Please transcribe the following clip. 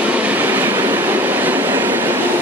(no speech)